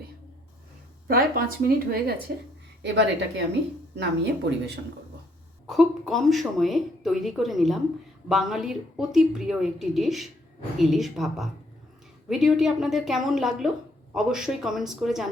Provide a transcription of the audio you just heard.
প্রায় 5 মিনিট হয়ে গেছে। এবার এটাকে আমি নামিয়ে পরিবেশন করব। খুব কম সময়ে তৈরি করে নিলাম বাঙালির অতি প্রিয় একটি ডিশ ইলিশ ভাপা। ভিডিওটি আপনাদের কেমন লাগলো অবশ্যই কমেন্টস করে জানাবেন।